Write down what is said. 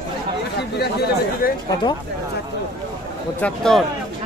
কত? 75।